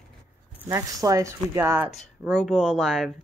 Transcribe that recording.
Next slice, we got Robo Alive.